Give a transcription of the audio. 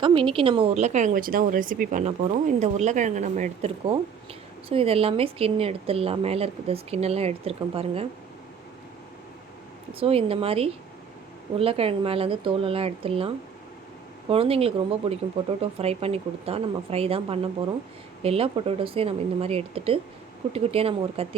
இன்றைக்கி நம்ம உருளைக்கிழங்கு வச்சு தான் ஒரு ரெசிபி பண்ண போகிறோம். இந்த உருளைக்கிழங்கு நம்ம எடுத்திருக்கோம். ஸோ இது எல்லாமே ஸ்கின் எடுத்துடலாம். மேலே இருக்கிற ஸ்கின்னெல்லாம் எடுத்திருக்கோம் பாருங்கள். ஸோ இந்த மாதிரி உருளைக்கிழங்கு மேலே வந்து தோலெல்லாம் எடுத்துடலாம். குழந்தைங்களுக்கு ரொம்ப பிடிக்கும் பொட்டேட்டோ ஃப்ரை பண்ணி கொடுத்தா. நம்ம ஃப்ரை தான் பண்ண போகிறோம். எல்லா பொட்டேட்டோஸையும் நம்ம இந்த மாதிரி எடுத்துகிட்டு குட்டி குட்டியாக நம்ம ஒரு கத்தி.